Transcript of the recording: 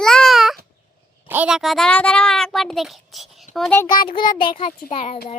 এই দেখো, দাঁড়াও দাঁড়াও, আর একবার দেখেছি, আমাদের গাছগুলো দেখাচ্ছি, দাঁড়াও দাঁড়াও।